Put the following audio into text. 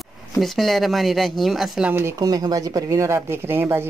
बिस्मिल्लाहिर्रहमानिर्रहीम। अस्सलाम वालेकुम, मैं हूं बाजी परवीन और आप देख रहे हैं बाजी।